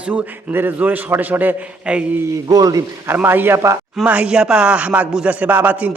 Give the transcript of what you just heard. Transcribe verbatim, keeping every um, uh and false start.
জোরে শটে শটে এই গোল দিম। আর মাহিয়াপা মাহিয়াপা হামাক বুঝাছে, বাবা চিন্তা।